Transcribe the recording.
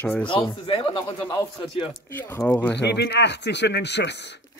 Scheiße. Brauchst du selber nach unserem Auftritt hier. Ich brauche Ich gebe ihm 80 für den Schuss.